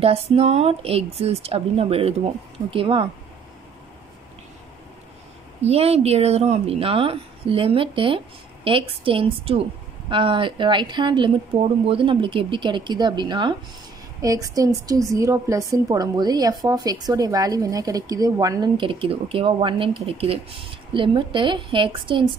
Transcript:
Does not exist அப்படின்னு நம்ம எழுதுவோம், ஓகேவா? ஏன் இப்படி எழுதுகிறோம் அப்படின்னா, limit x tends to right hand limit போடும்போது நம்மளுக்கு எப்படி கிடைக்கிது அப்படின்னா, X tends to 0 ப்ளஸ்ன்னு போடும்போது எஃப் ஆஃப் எக்ஸோடைய வேல்யூ என்ன கிடைக்கிது? ஒன்னுன்னு கிடைக்கிது, ஓகேவா? ஒன்னுன்னு கிடைக்கிது. Limit x tends.